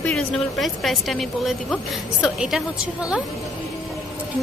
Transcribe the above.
Reasonable price, প্রাইসটা আমি বলে দিব। সো এটা হলো।